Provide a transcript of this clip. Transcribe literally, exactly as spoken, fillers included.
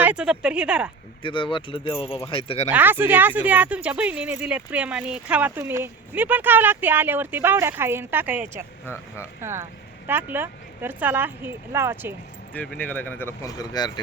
जायचं दप्तर हे धरा. तिला वाटलं देवा बाबा हाय तर का नाही. असू द्या, असू द्या, तुमच्या बहिणीने दिलेत प्रेमाने, खावा तुम्ही. मी पण खावं लागते आल्यावरती, बावड्या खाईन, टाका याच्यात. हा हा. हा, टाकलं तर चला, ही लावा चेन. ते बी निघाला का नाही त्याला फोन कर गारटे.